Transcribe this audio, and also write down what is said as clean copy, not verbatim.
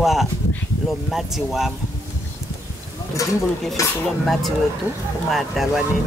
Lomumati wavo. Tu dimbuluke efiku lomumati wetu omo a dalwa nena.